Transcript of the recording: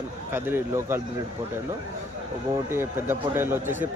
Kadiri local breed పొటేలు. ఒక్కొక్కటి పెద్ద పొటేలు వచ్చేసి.